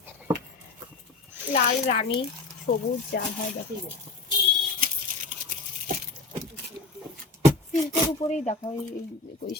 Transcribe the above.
লাল, রানী, সবুজ, যা হয় দেখো। সিল্কের উপরেই দেখো, ওই।